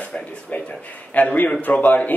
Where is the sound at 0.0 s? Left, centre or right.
Centre.